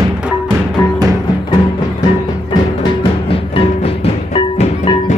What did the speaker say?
(no speech)